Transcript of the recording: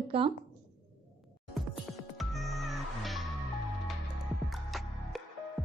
എടുക്കാം.